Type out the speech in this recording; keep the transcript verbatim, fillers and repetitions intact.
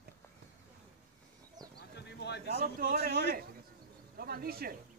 Za loptu hore, hore. Roman, vyššie.